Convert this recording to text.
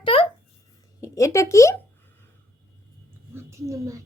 এটা কি?